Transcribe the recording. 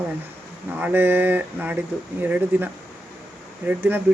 ನಾಳೆ ನಾಡಿದ್ದು 2 ದಿನ, 2 ದಿನ.